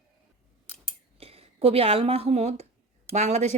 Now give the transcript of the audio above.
কবি আল মাহমুদ বাংলাদেশের।